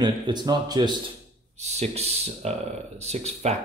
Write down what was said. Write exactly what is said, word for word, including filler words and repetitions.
It's not just six, uh, six factors.